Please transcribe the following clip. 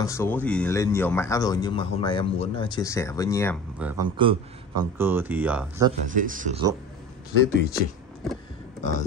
Số thì lên nhiều mã rồi, nhưng mà hôm nay em muốn chia sẻ với anh em về văng cơ. Văng cơ thì rất là dễ sử dụng, dễ tùy chỉnh.